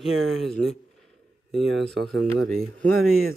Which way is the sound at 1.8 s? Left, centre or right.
Right.